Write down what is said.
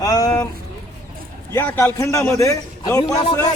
या कालखंडामध्ये जवळपास.